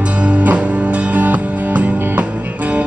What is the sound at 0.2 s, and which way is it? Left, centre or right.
Music, right.